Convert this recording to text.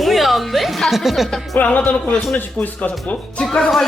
너무 야한데? 왜 안 갖다 놓고 왜 손에 쥐고 있을까 자꾸? 집 가져갈.